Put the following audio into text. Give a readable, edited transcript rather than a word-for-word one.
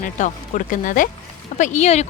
കേട്ടോ കൊടുക്കുന്നത്. അപ്പോൾ ഈ ഒരു